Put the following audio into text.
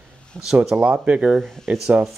So it's a lot bigger. It's a